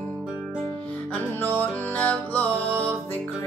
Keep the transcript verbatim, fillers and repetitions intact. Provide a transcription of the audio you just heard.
I know enough love the.